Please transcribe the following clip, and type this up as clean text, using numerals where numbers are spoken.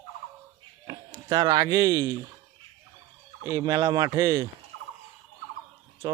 তার আগেই এই মেলা মাঠে।